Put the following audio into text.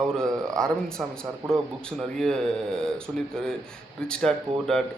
அவர் அரவிந்த் சாமி சார் கூட புக்ஸ் நிறைய சொல்லியிருக்காரு. Rich dad poor dad.